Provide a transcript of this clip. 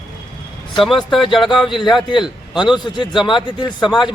समस्त जळगाव जिल्ह्यातील अनुसूचित जमातीतील समाज.